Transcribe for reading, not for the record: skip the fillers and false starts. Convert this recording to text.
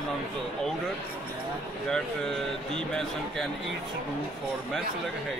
Onze ouders, dat die mensen kan iets doen voor menselijkheid.